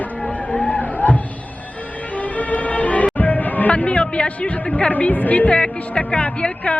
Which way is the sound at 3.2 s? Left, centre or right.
Left.